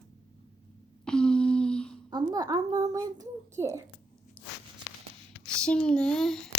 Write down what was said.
Ama anlamadım ki. Şimdi.